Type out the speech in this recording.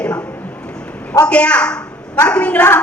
ஓகேயா? மறக்குவீங்களா?